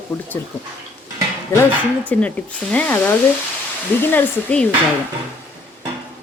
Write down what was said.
பிடிச்சிருக்கும். இதெல்லாம் சின்ன சின்ன டிப்ஸுங்க, அதாவது பிகினர்ஸுக்கு யூஸ் ஆகும்.